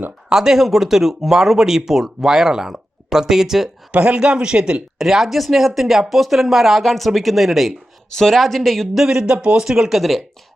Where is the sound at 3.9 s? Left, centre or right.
Right.